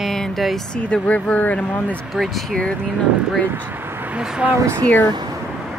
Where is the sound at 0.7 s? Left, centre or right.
Centre.